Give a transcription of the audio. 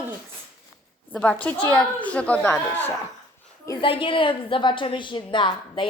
Zobaczycie, jak przekonamy się. I z Danielem zobaczymy się na.